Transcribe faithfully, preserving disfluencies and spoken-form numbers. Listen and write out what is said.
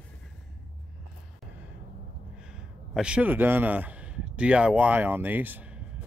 I should have done a D I Y on these.